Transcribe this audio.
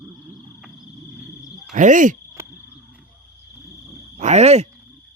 เฮ้ย ไปเลย